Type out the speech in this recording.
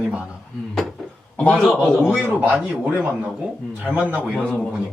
많아. 아, 맞아. 의외로 많이 오래 만나고 잘 만나고 이러는 거 보니까.